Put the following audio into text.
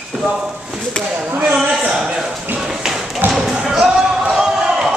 You look like a lion. Come here on that side.